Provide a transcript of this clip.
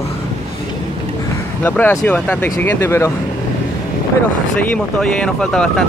La prueba ha sido bastante exigente, pero seguimos todavía, ya nos falta bastante.